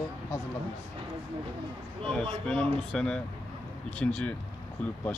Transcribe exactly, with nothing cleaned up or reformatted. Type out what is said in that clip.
Hazırladınız. Evet, benim bu sene ikinci kulüp.